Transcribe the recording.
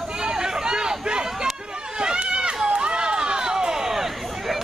Get him, get him, get him, get him, get him.